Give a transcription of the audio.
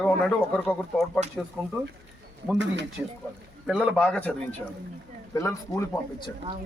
ఉండండి, ఒకరికొకరు తోడ్పాటు చేసుకుంటూ ముందుకు లీడ్ చేసుకోవాలి. పిల్లలు బాగా చదివించాలి, పిల్లలు స్కూల్కి పంపించాలి.